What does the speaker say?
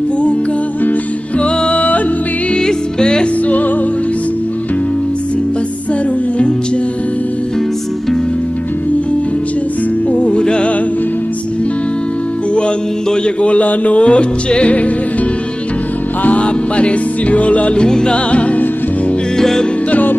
Boca con mis besos. Si pasaron muchas, muchas horas. Cuando llegó la noche, apareció la luna y entró.